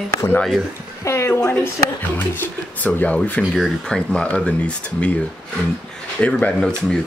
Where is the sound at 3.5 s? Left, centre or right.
Centre.